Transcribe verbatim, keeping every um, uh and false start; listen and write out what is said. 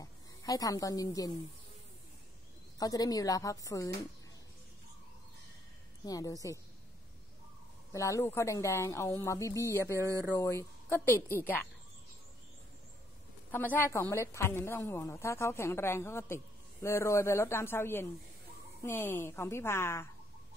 ให้ทำตอนเย็นๆเขาจะได้มีเวลาพักฟื้น เนี่ยดูสิ เวลาลูกเขาแดงๆเอามาบี้ๆไปโรยๆก็ติดอีกอะ ธรรมชาติของเมล็ดพันธุ์เนี่ยไม่ต้องห่วงหรอกถ้าเขาแข็งแรงเขาก็ติดเลยโรยไปรดน้ำเช้าเย็น นี่ของพี่พา